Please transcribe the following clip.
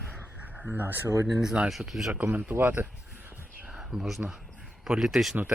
На сьогодні не знаю, що тут вже коментувати. Можна політичну тему.